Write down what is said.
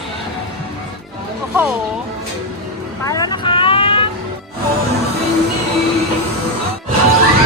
โอ้โห ไปแล้วนะคะ